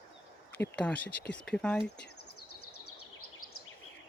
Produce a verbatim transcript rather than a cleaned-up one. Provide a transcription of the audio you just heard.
І пташечки співають.